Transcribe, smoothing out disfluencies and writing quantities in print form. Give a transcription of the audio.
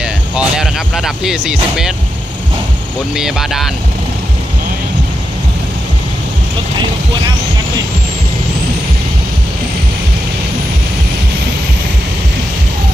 พอแล้วนะครับระดับที่40 เมตร บุญมีบาดาล รถไถก็กลัวน้ำเหมือนกันเลย